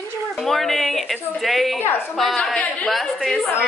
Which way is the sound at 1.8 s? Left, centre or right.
Left.